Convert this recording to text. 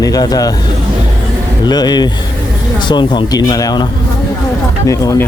นี่ก็จะ เลย โซนของกินมาแล้วเนาะ นี่โอ้นี่